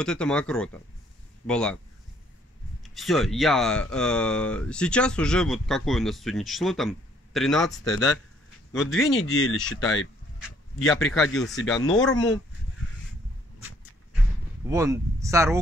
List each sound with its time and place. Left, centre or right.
0.0 s speech: centre
2.8 s speech: centre
9.1 s speech: left
10.9 s speech: centre
14.7 s speech: centre